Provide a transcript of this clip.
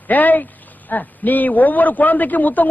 ஏய், நீ ஒவ்வொரு குழந்தைக்கும் முத்தம்.